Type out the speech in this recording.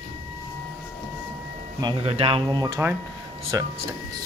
I'm going to go down one more time. So, steps.